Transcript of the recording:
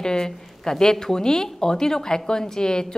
그러니까 내 돈이 어디로 갈 건지에.